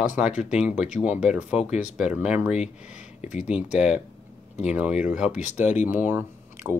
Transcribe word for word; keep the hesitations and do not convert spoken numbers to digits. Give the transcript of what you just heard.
It's not your thing, but you want better focus, better memory. If you think that, you know, it'll help you study more, go.